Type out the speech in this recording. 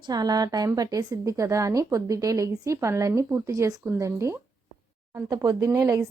చాలా టైం పట్టేసిద్ది కదా అని పొద్దుటే లెగిసి పనులన్నీ పూర్తి చేసుకుందండి. అంత పొద్దున్నే లెగిసి.